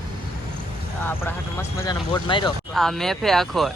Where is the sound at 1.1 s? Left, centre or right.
Centre.